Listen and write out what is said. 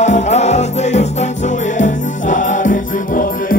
Każdy już tańcuje, stary czy młody.